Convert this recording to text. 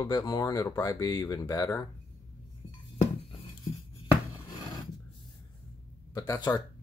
Bit more and it'll probably be even better. But that's our